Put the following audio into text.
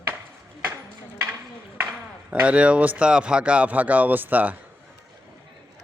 আরে অবস্থা ফাঁকা ফাঁকা অবস্থা।